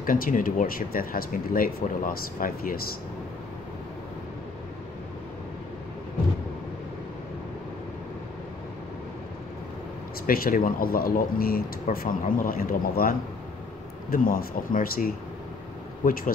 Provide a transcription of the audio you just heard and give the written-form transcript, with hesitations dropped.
Continue the worship that has been delayed for the last 5 years. Especially when Allah allowed me to perform Umrah in Ramadhaan, the month of mercy, which was